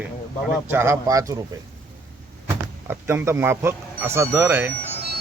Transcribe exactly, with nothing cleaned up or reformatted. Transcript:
आणि चहा पाच रुपये. अत्यंत माफक असा दर आहे.